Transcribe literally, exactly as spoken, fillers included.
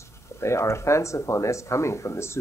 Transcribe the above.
But they are a fancifulness coming from the